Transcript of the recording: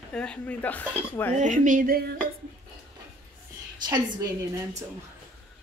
حميده واعرين. حميده شحال زوينين أنتم.